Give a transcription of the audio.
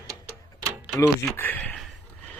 Luzik.